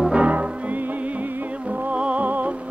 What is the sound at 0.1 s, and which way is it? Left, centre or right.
Music, right.